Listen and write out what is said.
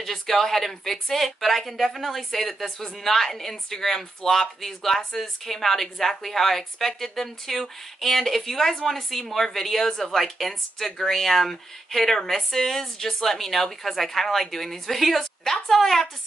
Just go ahead and fix it. But I can definitely say that this was not an Instagram flop. These glasses came out exactly how I expected them to. And if you guys want to see more videos of like Instagram hit or misses, just let me know, because I kind of like doing these videos. That's all I have to say.